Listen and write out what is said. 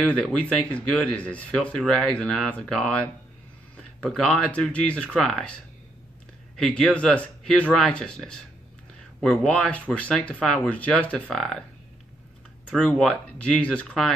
That we think is good is as filthy rags in the eyes of God. But God, through Jesus Christ, He gives us His righteousness. We're washed, we're sanctified, we're justified through what Jesus Christ